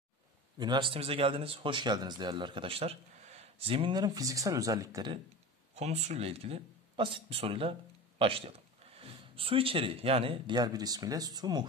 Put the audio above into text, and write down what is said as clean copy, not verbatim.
Üniversitemize geldiniz, hoş geldiniz değerli arkadaşlar. Zeminlerin fiziksel özellikleri konusuyla ilgili basit bir soruyla başlayalım. Su içeriği, yani diğer bir ismiyle su.